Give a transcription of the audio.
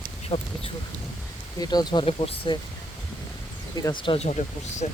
সব কিছু। এটাও ঝরে পড়ছে, এই গাছটাও ঝরে পড়ছে।